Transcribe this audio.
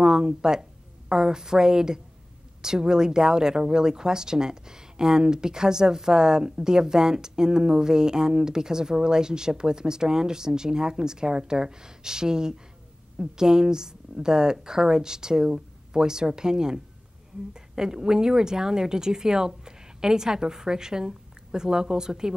Wrong, but are afraid to really doubt it or really question it. And because of the event in the movie and because of her relationship with Mr. Anderson, Gene Hackman's character, she gains the courage to voice her opinion. And when you were down there, did you feel any type of friction with locals, with people?